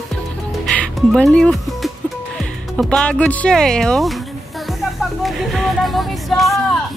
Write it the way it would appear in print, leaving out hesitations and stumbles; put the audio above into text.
Baliw. Mapagod siya eh, oh. Pagod na pagod, gusto mo na humiga.